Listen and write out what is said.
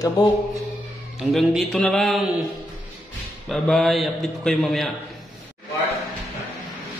Kabok, hanggang dito na lang. Bye-bye. Update ko kayo mamaya.